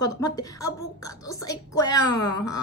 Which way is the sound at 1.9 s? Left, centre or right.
Left.